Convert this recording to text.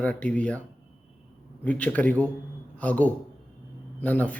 ಟಿವಿಯ ವೀಕ್ಷಕರಿಗೂ ಹಾಗೂ ನನ್ನ.